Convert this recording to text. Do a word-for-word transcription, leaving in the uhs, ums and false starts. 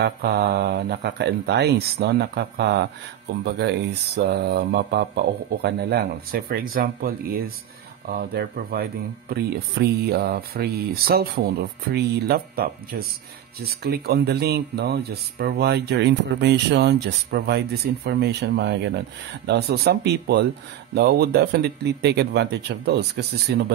Nakaka nakaka-entice, no? Nakaka kumbaga is uh, mapapa-oo ka na lang. Say for example is uh, they're providing free free uh, free cell phone or free laptop. Just just click on the link, no? Just provide your information, just provide this information, mga ganun. Now, so some people, no, would definitely take advantage of those kasi sino ba